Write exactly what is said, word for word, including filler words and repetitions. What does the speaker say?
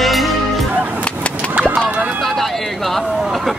เอาแล้วน้ำตาจ่ายเองเหรอ?